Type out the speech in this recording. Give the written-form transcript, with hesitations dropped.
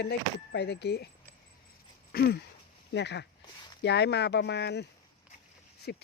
ได้ขุดไปตะกี้ เนี่ยค่ะ ย้ายมาประมาณ 10